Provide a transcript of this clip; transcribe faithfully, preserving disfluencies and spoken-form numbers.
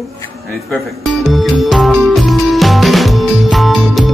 And it's perfect.